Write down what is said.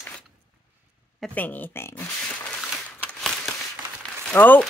A thingy thing. Oh,